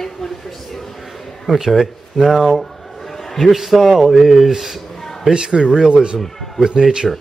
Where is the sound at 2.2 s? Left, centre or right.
Centre.